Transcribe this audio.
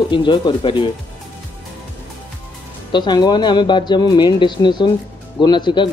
Enjoy କରିପାରିବେ। ତ ସାଙ୍ଗମାନେ, ଆମେ ବାହାରିଛେ ଆମ ମେନ୍ ଡେଷ୍ଟିନେସନ୍ ଗୋନାସିକା।